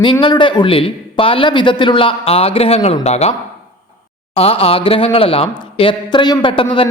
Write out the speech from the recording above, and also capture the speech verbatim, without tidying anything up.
നിങ്ങളുടെ ഉള്ളിൽ പല വിധത്തിലുള്ള ആഗ്രഹങ്ങളുണ്ടാകാം. ആ ആഗ്രഹങ്ങളെല്ലാം എത്രയും പെട്ടെന്ന് തന്നെ.